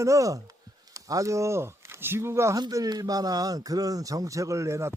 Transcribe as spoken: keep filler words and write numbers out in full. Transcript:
아주 지구가 흔들릴 만한 그런 정책을 내놨.